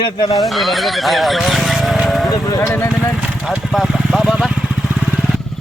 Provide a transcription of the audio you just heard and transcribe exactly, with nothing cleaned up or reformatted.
ನಡಿ ನಡಿ ನಡಿ. ಆಯ್ತು, ಬಾ ಬಾ ಬಾ ಬಾ.